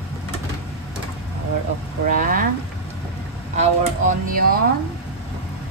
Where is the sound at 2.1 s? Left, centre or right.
Right.